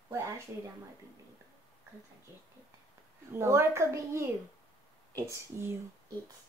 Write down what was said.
Wait, actually, that might be me, because I just did that. No. Or it could be you. It's you. It's